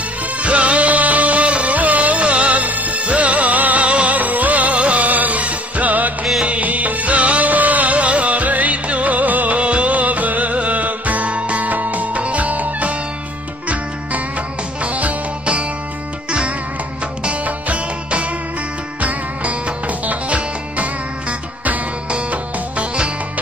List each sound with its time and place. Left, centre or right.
0.4 s music: right
0.8 s music: right
1.8 s music: right
3.8 s music: right
4.2 s music: right
4.7 s music: right
5.0 s music: right
9.6 s music: right
11.7 s music: right
14.8 s music: right
16.3 s music: right
17.5 s music: right
18.9 s music: right